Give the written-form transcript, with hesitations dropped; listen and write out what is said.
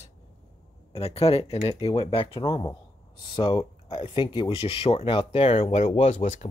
And I cut it, and it went back to normal. So I think it was just shorting out there, and what it was was